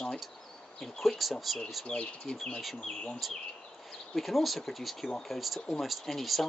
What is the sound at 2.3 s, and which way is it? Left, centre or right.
Speech, centre.